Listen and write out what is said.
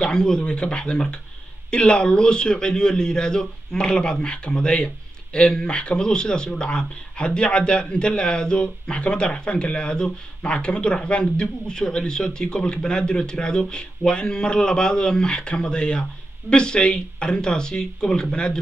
Gacmahooda way ka baxday marka ilaa loo soo celiyo la yidhaahdo mar labaad maxkamadeeya. Maxkamaduhu sidaasay u dhacaan. Haddii caddaa inta la aado maxkamadda racfaanka la aado, maxkamadda racfaanka dib ugu soo celiso tii gobolka Banaadir oo tiraahdo waa in mar labaad la maxkamadeeyaa, bisay arrintaasi gobolka Banaadir.